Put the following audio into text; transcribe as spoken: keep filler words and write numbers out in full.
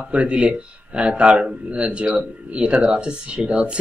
করে দিলে তার যে ইয়েটা দাঁড়াচ্ছে সেটা হচ্ছে।